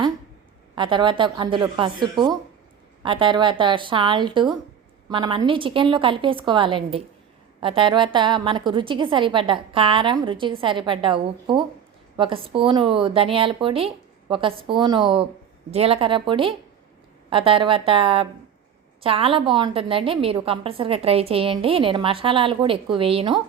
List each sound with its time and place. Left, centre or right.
0.8 s a woman's voice: right